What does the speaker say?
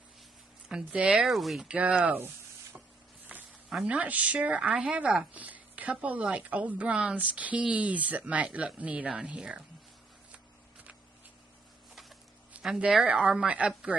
And there we go. I'm not sure. I have a couple like old bronze keys that might look neat on here. And there are my upgrades.